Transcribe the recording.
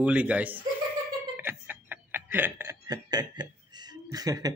Huli guys.